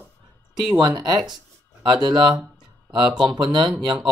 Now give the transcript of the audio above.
T1X adalah komponen yang